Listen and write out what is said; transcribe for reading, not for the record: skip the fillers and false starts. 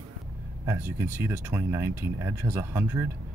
As you can see, this 2019 Edge has 100.